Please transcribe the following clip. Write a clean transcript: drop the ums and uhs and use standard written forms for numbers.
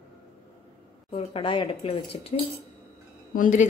ஒரு கடாய் அடுப்பில் வச்சுட்டு முந்திரி.